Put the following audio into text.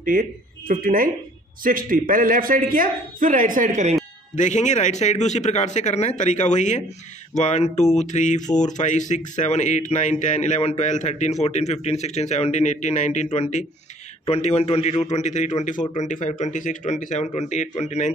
58 59 60। पहले left side किया, फिर राइट साइड करेंगे। देखेंगे राइट साइड भी उसी प्रकार से करना है, तरीका वही है। 1 2 3 4 5 6 7 8 9 10 11 12 13 14 15 16 17 18 19 20 21 22 23 24 25 26 27 28 29।